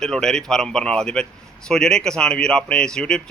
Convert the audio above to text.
Dhillon dairy farm Barnala دے وچ۔ سو جیہڑے کسان ویر اپنے اس YouTube